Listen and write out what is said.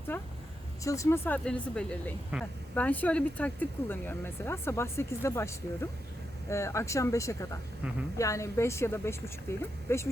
Çalışma saatlerinizi belirleyin. Ben şöyle bir taktik kullanıyorum mesela. Sabah 8'de başlıyorum. Akşam 5'e kadar. Yani 5 ya da 5.30 diyelim. 5.30.